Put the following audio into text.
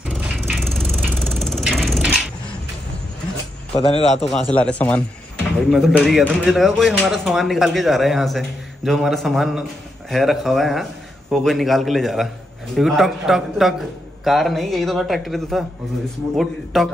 पता नहीं रात को कहाँ से ला रहे सामान। भाई मैं तो डर ही गया था, मुझे लगा कोई हमारा सामान निकाल के जा रहा है यहाँ से, जो हमारा सामान है रखा हुआ है यहाँ, वो कोई निकाल के ले जा रहा है। क्योंकि टक टक टक, कार नहीं, यही तो था, ट्रैक्टर ही तो था वो, टक।